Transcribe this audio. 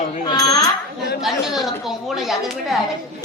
உன் கண்ணில் இருக்கும் ஊளை அதை விட அழகு.